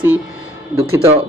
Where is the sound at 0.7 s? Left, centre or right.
Right.